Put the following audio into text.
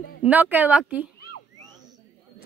No quedó aquí.